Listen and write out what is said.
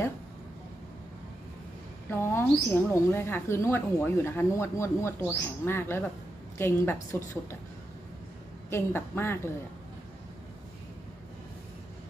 ร้องเสียงหลงเลยค่ะ คือนวดหัวอยู่นะคะ นวดนวดนวดตัวแข็งมากแล้วแบบเก่งแบบสุดๆอ่ะ เก่งแบบมากเลยอ่ะ